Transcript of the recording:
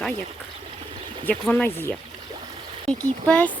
Як вона є. Який пес.